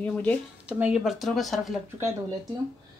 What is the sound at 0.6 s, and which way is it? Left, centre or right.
Speech, centre.